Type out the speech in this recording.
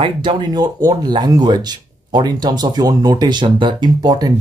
Write down in your own language or in terms of your own notation the important